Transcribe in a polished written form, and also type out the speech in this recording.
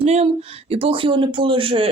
Ним, і Бог його не полежить.